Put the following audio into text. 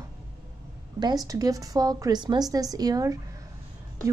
Best gift for Christmas this year. You